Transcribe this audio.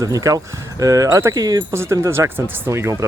Wnikał, ale taki pozytywny też akcent z tą Igą, prawda?